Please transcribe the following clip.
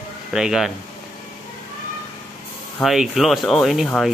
Spray gun. High gloss. Oh, ini high.